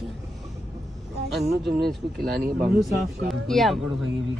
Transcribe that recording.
अन्नू तुमने इसको खिलानी है बाबू। साफ कर। पकड़ो भाई।